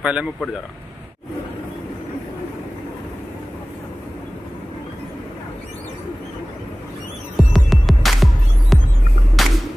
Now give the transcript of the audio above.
पहले मैं ऊपर जा रहा।